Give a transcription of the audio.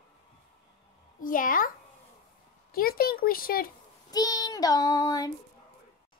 Yeah? Do you think we should? Ding dong.